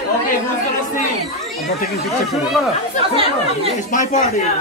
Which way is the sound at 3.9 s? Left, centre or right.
Left.